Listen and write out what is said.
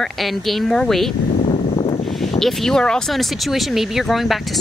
and gain more weight. If you are also in a situation, maybe you're going back to